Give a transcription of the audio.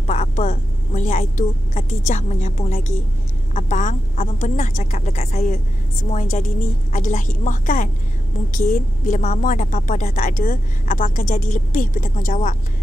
Apa-apa. Melihat itu, Khatijah menyambung lagi. Abang, abang pernah cakap dekat saya, semua yang jadi ni adalah hikmah kan? Mungkin bila mama dan papa dah tak ada, abang akan jadi lebih bertanggungjawab.